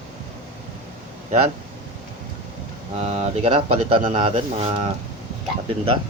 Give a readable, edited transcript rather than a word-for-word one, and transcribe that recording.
Yan. Di ka na, palitan na natin mga katinda.